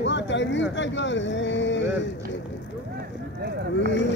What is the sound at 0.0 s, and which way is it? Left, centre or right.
Speech, left.